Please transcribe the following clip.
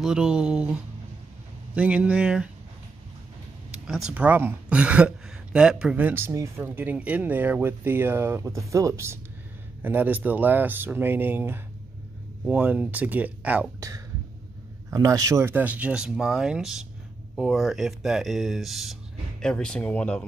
Little thing in there. That's a problem. That prevents me from getting in there with the Phillips, and that is the last remaining one to get out. I'm not sure if that's just mines or if that is every single one of them.